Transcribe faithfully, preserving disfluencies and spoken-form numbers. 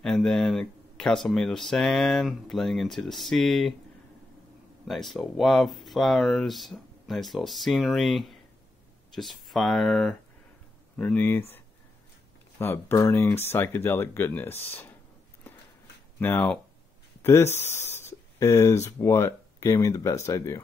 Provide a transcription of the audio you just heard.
And then a castle made of sand, blending into the sea. Nice little wildflowers, nice little scenery, just fire underneath. A lot of burning psychedelic goodness. Now, this is what gave me the best idea.